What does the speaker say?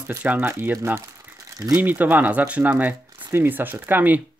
Specjalna i jedna limitowana. Zaczynamy z tymi saszetkami.